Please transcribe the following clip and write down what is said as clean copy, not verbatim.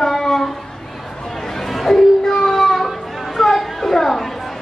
Rina Kotra.